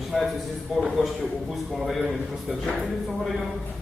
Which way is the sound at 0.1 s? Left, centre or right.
Centre.